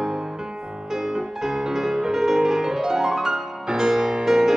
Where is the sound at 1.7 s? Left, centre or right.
Centre.